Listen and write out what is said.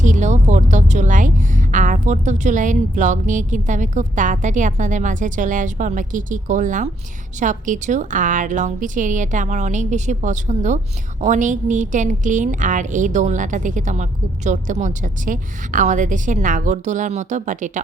ছিল 4th of July. R 4th of July blog নিয়ে কিন্তু আমি খুব তাড়াতাড়ি আপনাদের মাঝে চলে আসবো, আমরা কি কি করলাম সব কিছু। আর লং বিচ এরিয়াটা আমার অনেক বেশি পছন্দ, অনেক neat and clean. আর এই দোলনাটা দেখে তো আমার খুব চড়তে মন চাচ্ছে, আমাদের দেশের নাগরদোলার মতো, বাট এটা।